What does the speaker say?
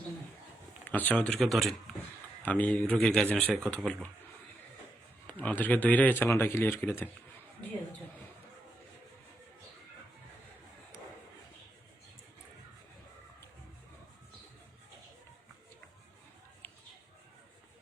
আচ্ছা, ওদেরকে ধরেন, আমি রোগীর গার্জেনের সাথে কথা বলবো। ওদেরকে ধরে এই চালানটা ক্লিয়ার করে দেন। জি হুজুর।